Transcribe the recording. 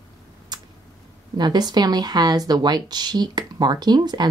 Now this family has the white cheek markings and